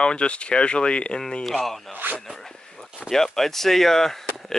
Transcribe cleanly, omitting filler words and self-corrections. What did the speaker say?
Just casually in the... Oh no, I never looked. Yep, I'd say